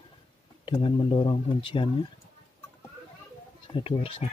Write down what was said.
dengan mendorong kunciannya satu persatu.